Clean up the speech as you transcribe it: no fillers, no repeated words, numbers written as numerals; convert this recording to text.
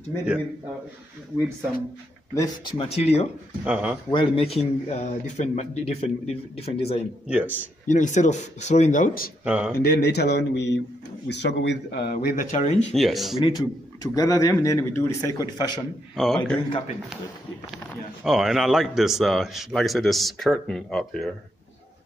Made with some left material while making different design. Yes. You know, instead of throwing out, and then later on we struggle with the challenge. Yes. We need to gather them, and then we do recycled fashion by doing carpet. Yeah. Oh, and I like this, like I said, this curtain up here.